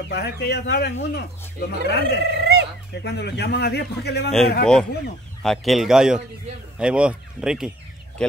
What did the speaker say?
Lo que pasa es que ya saben uno, lo más grande, que cuando los llaman así es porque le van a dejar vos, uno. Aquel gallo. Ey, vos, Ricky. Aquel